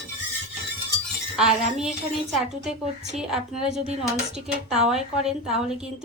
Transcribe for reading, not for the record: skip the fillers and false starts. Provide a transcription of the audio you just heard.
আর আমি এখানে চাটুতে করছি, আপনারা যদি ননস্টিকের তাওয়ায় করেন তাহলে কিন্তু